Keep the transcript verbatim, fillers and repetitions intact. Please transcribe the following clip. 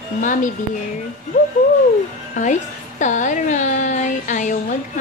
Mommy dear. Woohoo! Ay, taray! Ayaw mag